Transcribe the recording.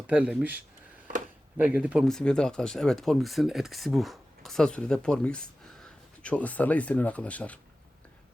Terlemiş. Ve geldi Pormix'i verdi arkadaşlar. Evet, Pormix'in etkisi bu. Kısa sürede Pormix çok ısrarla isteniyor arkadaşlar.